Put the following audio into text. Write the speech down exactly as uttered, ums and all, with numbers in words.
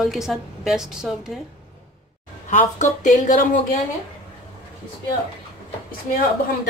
के साथ best served है। हाफ कप तेल गरम हो गया है। इस पे इसमें अब हम।